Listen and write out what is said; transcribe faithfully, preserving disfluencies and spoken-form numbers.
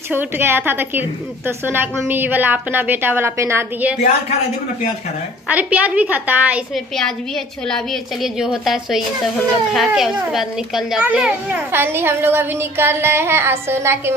छूट गया था तो तो सोना की मम्मी ये वाला अपना बेटा वाला पहना दिए। प्याज खा रहा है, देखो ना प्याज खा रहा है। अरे प्याज भी खाता है, इसमें प्याज भी है, छोला भी है। चलिए जो होता है सो ये सब हम लोग खा के उसके बाद निकल जाते हैं। फाइनली हम लोग अभी निकल रहे हैं। और सोना के।